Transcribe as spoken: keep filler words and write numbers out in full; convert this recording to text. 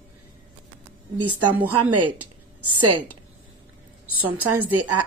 Mister Mohammed said. Sometimes they are.